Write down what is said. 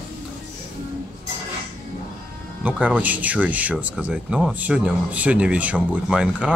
Ну, короче, что еще сказать? Ну, сегодня вечером будет Майнкрафт.